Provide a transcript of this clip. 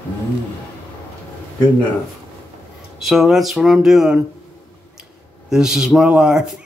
Good enough. So that's what I'm doing. This is my life.